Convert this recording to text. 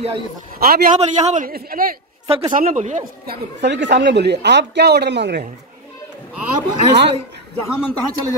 आप यहाँ बोलिए, यहाँ बोलिए, अरे सबके सामने बोलिए, सभी के सामने बोलिए, आप क्या ऑर्डर मांग रहे हैं? आप ऐसे जहाँ मन तहाँ चले।